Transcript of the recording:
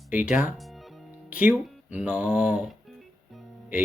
এইটা Q? No.